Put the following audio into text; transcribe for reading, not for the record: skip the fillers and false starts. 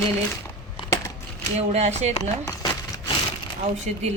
दिलेले एवढे असे आहेत ना औषध दिले.